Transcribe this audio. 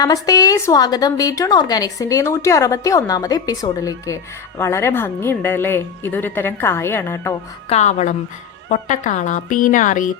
നമസ്തേ, സ്വാഗതം ബീറ്റൂൺ ഓർഗാനിക്സിന്റെ 161-ാമത് എപ്പിസോഡിലേക്ക്. വളരെ ഭംഗിയുണ്ട് അല്ലേ? ഇതൊരു തരം കായാണ് കേട്ടോ. കാവളം, പൊട്ടക്കാള, പീനാറി,